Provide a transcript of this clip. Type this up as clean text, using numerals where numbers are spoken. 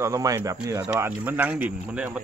เอาหน่อไม้แบบนี้แหละ แต่ว่าอันนี้มันนั่งดิน มันได้เอามา